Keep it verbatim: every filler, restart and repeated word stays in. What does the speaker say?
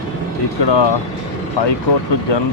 ఇక్కడ high court general.